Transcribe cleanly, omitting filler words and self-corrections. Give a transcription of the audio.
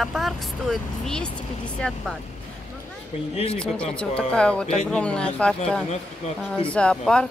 Парк стоит 250 бат. Смотрите, вот такая вот огромная карта зоопарка.